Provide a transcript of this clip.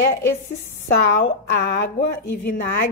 Esse sal, água e vinagre.